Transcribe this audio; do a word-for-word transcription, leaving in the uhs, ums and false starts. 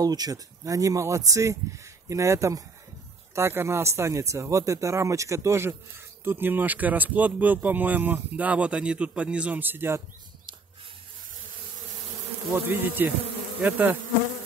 Получат. Они молодцы. И на этом так она останется. Вот эта рамочка тоже. Тут немножко расплод был, по-моему. Да, вот они тут под низом сидят. Вот видите, это.